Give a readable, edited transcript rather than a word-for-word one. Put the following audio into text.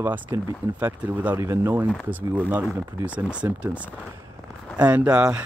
Of us can be infected without even knowing, because we will not even produce any symptoms. And